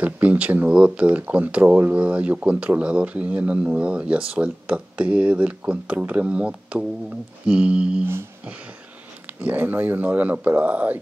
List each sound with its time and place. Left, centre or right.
0.0 s speech: right
8.0 s a sound: right
9.4 s speech: right